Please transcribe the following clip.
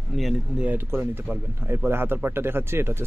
নিয়ে নিয়ে করে নিতে পারবেন। এরপরে হাতার পাটটা দেখাচ্ছি, এটা হচ্ছে।